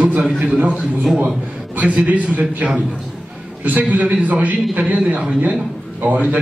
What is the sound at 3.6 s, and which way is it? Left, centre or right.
Speech, right.